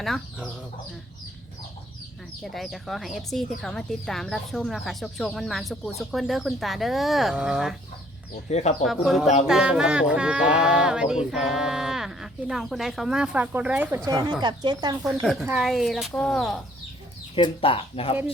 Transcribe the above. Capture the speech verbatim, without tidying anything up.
เนาะ ครับ อ่ะจะได้ก็ขอให้ FC ที่เขามาติดตามรับชมแล้วค่ะโชคโชคมันมันสุกูสุขคนเด้อคุณตาเด้อนะคะ โอเคครับ ขอบคุณคุณตามากค่ะสวัสดีค่ะอ่ะพี่น้องผู้ใดเขามาฝากกดไลค์กดแชร์ให้กับเจ๊ตังคนภูไทยแล้วก็ เคนตะนะครับ เคน